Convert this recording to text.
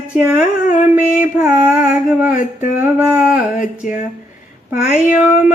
અમે ભાગવત વાચ્યા. ભાઈઓ.